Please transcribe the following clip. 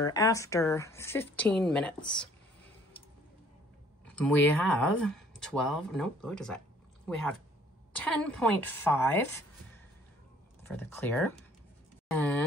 After 15 minutes, we have 12, nope, what is that? We have 10.5 for the clear. And